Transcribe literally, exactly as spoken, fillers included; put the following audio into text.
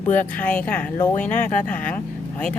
เปลือกไข่ค่ะโรยหน้ากระถางหอย